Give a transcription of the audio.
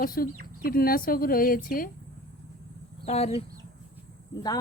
ওষুধ কীটনাশক রয়েছে, তার দাম।